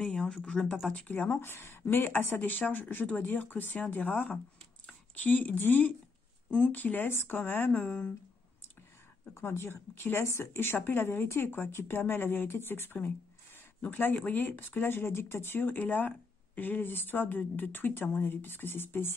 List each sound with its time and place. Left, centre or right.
0.0 s speech: centre; by 3.8 s left
4.8 s speech: left
9.3 s speech: left